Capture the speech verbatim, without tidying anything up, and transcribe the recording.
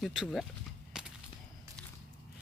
유튜브야?